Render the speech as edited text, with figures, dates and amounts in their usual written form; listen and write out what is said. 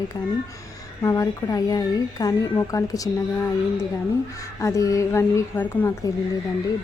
కానీ మా వారికి కూడా అయ్యాయి. కానీ మోకాలికి చిన్నగా అయ్యింది. కానీ అది 1 వీక్ వరకు మాకు తెలియలేదండి.